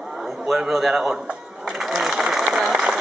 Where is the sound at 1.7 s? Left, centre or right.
Centre.